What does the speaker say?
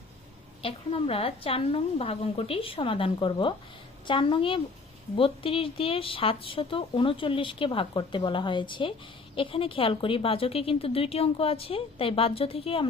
এখন আমরা 4 নং ভাগ অঙ্কটি সমাধান করব। 4 নংয়ে 32 দিয়ে 739কে ভাগ করতে বলা হয়েছে। এখানে খেয়াল করি, ভাজকে কিন্তু দুইটি অঙ্ক আছে, তাই বাহ্য থেকে আমরা